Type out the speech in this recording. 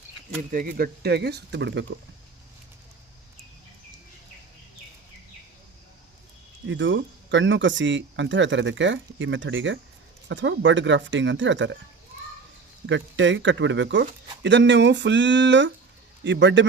ಈ ರೀತಿಯಾಗಿ ಗಟ್ಟಿಯಾಗಿ ಸುತ್ತು ಬಿಡಬೇಕು. ಇದು ಕಣ್ಣು ಕಸಿ ಅಂತ ಹೇಳ್ತಾರೆ ಇದಕ್ಕೆ, ಈ ಮೆಥಡಿಗೆ, ಅಥವಾ ಬಡ್ ಗ್ರಾಫ್ಟಿಂಗ್ ಅಂತ ಹೇಳ್ತಾರೆ. ಗಟ್ಟಿಯಾಗಿ ಕಟ್ಬಿಡಬೇಕು. ಇದನ್ನು ನೀವು ಫುಲ್ ಈ ಬಡ್.